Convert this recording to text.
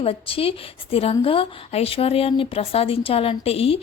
వచ్చి స్థిరంగా ఐశ్వర్యాన్ని ప్రసాదించాలంటే ఈ